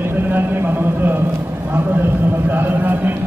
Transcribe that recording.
मार्गदर्शन.